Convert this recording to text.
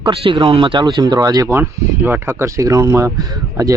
ઠાકરસી ગ્રાઉન્ડમાં ચાલુ છે મિત્રો આજે પણ. જો આ ઠાકરસી ગ્રાઉન્ડમાં આજે.